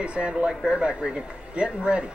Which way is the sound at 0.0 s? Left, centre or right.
Right.